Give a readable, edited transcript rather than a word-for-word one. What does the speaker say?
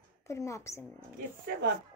फिर मैं आपसे मिलूँगी। किससे बात?